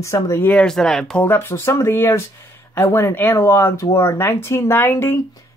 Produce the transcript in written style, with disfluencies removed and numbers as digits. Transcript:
Some of the years that I have pulled up. So some of the years I went and analoged were 1990,